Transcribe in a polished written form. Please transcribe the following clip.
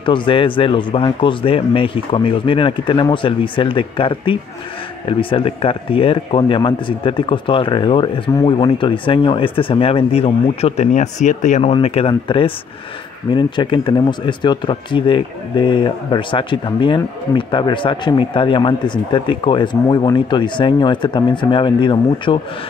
Desde los bancos de México, amigos. Miren, aquí tenemos el bisel de Cartier, el bisel de Cartier con diamantes sintéticos todo alrededor. Es muy bonito diseño. Este se me ha vendido mucho, tenía 7, ya nomás me quedan 3. Miren, chequen, tenemos este otro aquí de Versace también. Mitad Versace, mitad diamante sintético. Es muy bonito diseño. Este también se me ha vendido mucho.